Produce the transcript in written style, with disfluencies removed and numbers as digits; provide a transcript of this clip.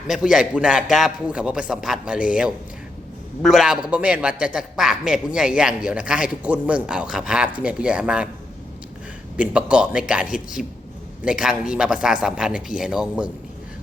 แม่ผู้ใหญ่ปูนากล้าพูดค่ะว่าไปสัมผัสมาแล้ว เวลามันก็บ่แม่นว่าจะจากปากแม่ผู้ใหญ่อย่างเดียวนะคะ ให้ทุกคนเบิ่งเอาค่ะ ภาพที่แม่ผู้ใหญ่เอามา เป็นประกอบในการเฮ็ดคลิปในครั้งนี้มาประชาสัมพันธ์ให้พี่ให้น้องเบิ่งนี่